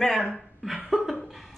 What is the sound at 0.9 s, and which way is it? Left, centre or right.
Speech, centre.